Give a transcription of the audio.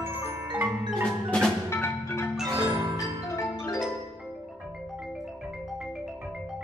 (no speech)